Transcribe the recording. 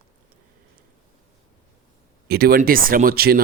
ఎటువంటి శ్రమ వచ్చినా.